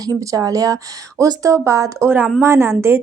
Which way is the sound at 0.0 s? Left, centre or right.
Right.